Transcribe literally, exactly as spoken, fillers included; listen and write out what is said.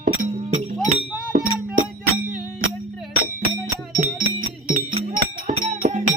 என்று.